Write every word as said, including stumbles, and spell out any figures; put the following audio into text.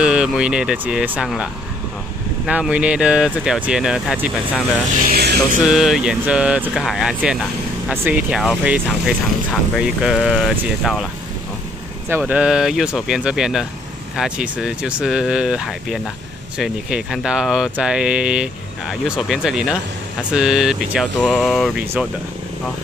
是 Mui Ne 的街上了。哦，那 Mui Ne 的这条街呢，它基本上呢都是沿着这个海岸线啦，它是一条非常非常长的一个街道了。哦，在我的右手边这边呢，它其实就是海边啦，所以你可以看到在啊右手边这里呢，它是比较多 resort 的哦。